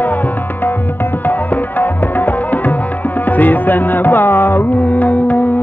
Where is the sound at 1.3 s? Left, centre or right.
Left.